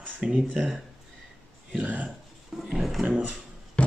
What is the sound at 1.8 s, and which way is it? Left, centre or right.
Speech, right.